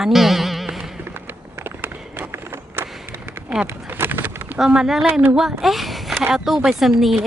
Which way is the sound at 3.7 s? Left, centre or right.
Right.